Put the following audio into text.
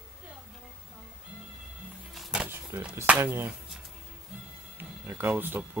Здесь вот описание. Руководство по